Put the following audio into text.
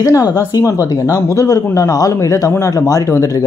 இதனால தான் சீமான் பாத்தீங்கன்னா முதல்வருக்கு உண்டான ஆளுமையில தமிழ்நாட்டில் மாறிட்டு வந்துட்டு இருக்காரு.